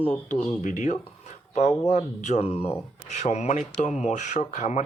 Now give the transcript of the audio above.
নতুন ভিডিও পাওয়ার জন্য। সম্মানিত মৎস্য খামার।